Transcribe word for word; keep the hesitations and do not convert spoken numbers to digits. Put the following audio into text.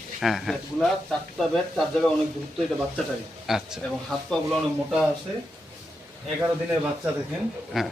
হ্যাঁ হ্যাঁ। বেডগুলা চারটা বেড চার জায়গায় অনেক দূরত্ব, এটা বাচ্চাটারই। আচ্ছা। এবং হাত পা গুলো অনেক মোটা আছে। এগারো দিনের বাচ্চা দেখেন। হ্যাঁ।